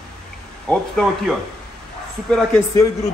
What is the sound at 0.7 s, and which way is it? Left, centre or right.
Speech, centre.